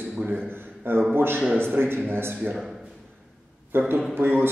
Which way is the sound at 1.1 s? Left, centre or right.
Right.